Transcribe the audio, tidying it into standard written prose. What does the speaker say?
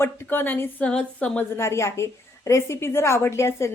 पटकन आणि सहज समजणारी आहे. रेसिपी जर आवडली असेल.